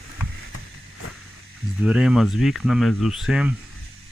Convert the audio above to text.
З дверима, з вікнами, з усім.